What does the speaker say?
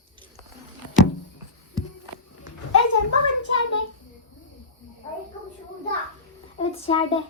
Evet canım, baban içeride. Ayakkabı şurada. Evet, içeride.